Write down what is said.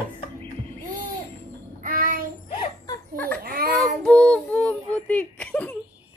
E I T L. Ang bubo, ang putik.